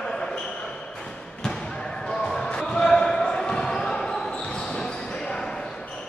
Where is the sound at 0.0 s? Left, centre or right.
Centre.